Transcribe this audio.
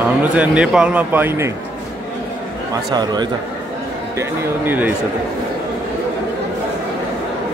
हाम्रो चाहिँ नेपालमा पाइने माछाहरू है त, ड्यानियल नि रहेछ त।